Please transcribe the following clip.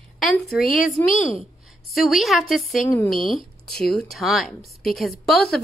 And 3 is me. So we have to sing me 2 times because both of